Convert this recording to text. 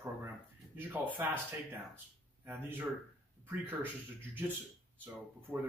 Program. These are called fast takedowns, and these are precursors to jiu-jitsu. So before